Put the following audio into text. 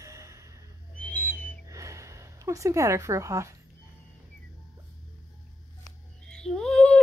What's the matter, Fruehauf?